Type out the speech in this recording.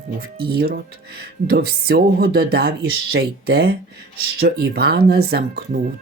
Був Ірод, до всього додав іще й те, що Івана замкнув.